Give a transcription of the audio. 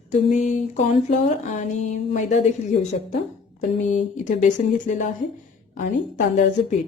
तुम्ही कॉर्नफ्लॉवर आणि मैदा देखील घेऊ शकता, पण मी इथे बेसन घेतलेलं आहे आणि तांदळाचं पीठ.